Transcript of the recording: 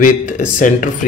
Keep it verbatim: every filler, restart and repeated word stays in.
With center free.